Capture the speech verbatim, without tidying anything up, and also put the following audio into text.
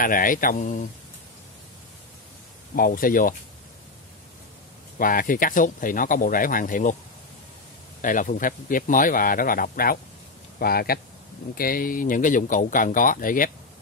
Rễ trong bầu xơ dừa, và khi cắt xuống thì nó có bộ rễ hoàn thiện luôn. Đây là phương pháp ghép mới và rất là độc đáo, và cách cái những cái dụng cụ cần có để ghép.